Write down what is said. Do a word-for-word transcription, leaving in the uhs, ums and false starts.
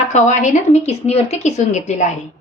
हा खवा आहे ना, तुम्ही किसनीवरती किसून घेतलेला आहे.